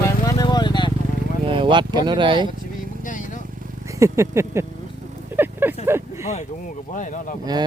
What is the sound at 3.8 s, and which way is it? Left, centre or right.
Speech, centre.